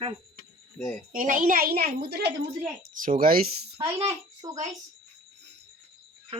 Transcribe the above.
দে। এই না, ইনা ইনা মুদুরে দে, মুদুরে। So guys. হয় নাই। So guys.